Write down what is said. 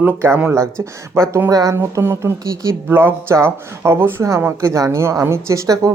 কেমন লাগছে, বা তোমরা আর নতুন নতুন কী কী ব্লগ চাও অবশ্যই আমাকে জানিও। আমি চেষ্টা করব।